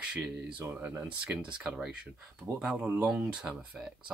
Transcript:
Rashes and skin discoloration. But what about the long-term effects?